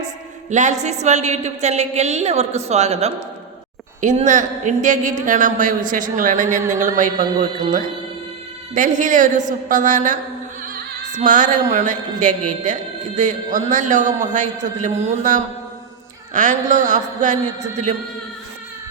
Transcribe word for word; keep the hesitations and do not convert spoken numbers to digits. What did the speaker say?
ലാൽസീസ് world YouTube ചാനലിലേക്ക് എല്ലാവർക്കും സ്വാഗതം. ഇന്ന് ഇന്ത്യ ഗേറ്റ് കാണാൻ പോയ വിശേഷങ്ങളാണ് ഞാൻ നിങ്ങളുമായി പങ്കുവെക്കുന്നത്. ഡൽഹിയിലെ ഒരു സുപ്രധാന സ്മാരകമാണ് ഇന്ത്യ ഗേറ്റ്. ഇത് ഒന്നാം ലോക മഹായുദ്ധത്തിലും മൂന്നാം ആംഗ്ലോ അഫ്ഗാൻ യുദ്ധത്തിലും.